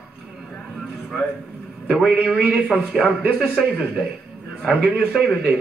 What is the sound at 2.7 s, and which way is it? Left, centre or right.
Speech, centre.